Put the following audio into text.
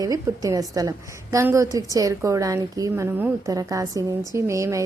పుట్టిన స్థలం. గంగోత్రికి చేరుకోవడానికి మనము ఉత్తరకాశీ నుంచి మేమైతే